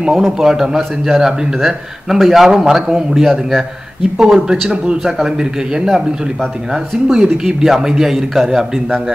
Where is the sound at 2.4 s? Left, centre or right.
Centre.